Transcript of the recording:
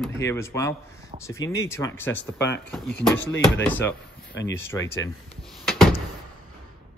Here as well. So if you need to access the back, you can just lever this up and you're straight in.